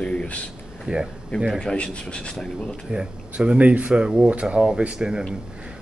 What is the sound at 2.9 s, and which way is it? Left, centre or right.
Speech, right.